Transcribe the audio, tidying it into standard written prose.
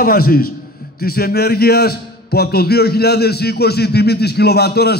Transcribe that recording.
Της ενέργειας που από το 2020 η τιμή της κιλοβατόρας.